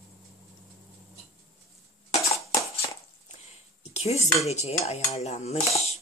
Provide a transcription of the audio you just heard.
200 dereceye ayarlanmış.